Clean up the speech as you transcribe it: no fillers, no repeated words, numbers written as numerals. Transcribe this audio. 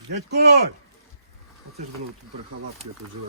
Дядь Коль! Оце ж воно тут при халатці тут живе.